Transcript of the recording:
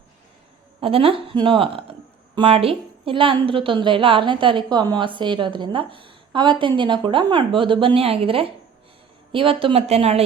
ಅದನ್ನು ಮಾಡಿ, ಇಲ್ಲ ಅಂದರೂ ತೊಂದರೆ ಇಲ್ಲ. 6ನೇ ತಾರೀಕು ಅಮಾವಾಸ್ಯೆ ಇರೋದ್ರಿಂದ ಆವತ್ತಿನ ದಿನ ಕೂಡ ಮಾಡ್ಬೋದು. ಬನ್ನಿ ಆಗಿದ್ರೆ ಇವತ್ತು ಮತ್ತು ನಾಳೆ.